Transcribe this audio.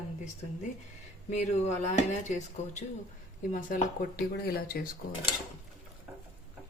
అనిపిస్తుంది. మీరు అలా అయినా చేసుకోవచ్చు, ఈ మసాలా కొట్టి కూడా ఇలా చేసుకోవచ్చు.